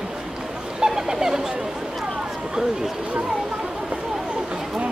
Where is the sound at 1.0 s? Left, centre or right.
Centre.